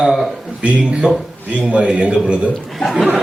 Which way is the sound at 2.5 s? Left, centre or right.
Centre.